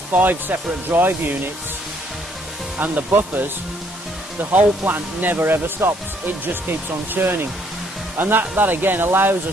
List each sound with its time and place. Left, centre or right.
0.1 s speech: right
2.8 s speech: right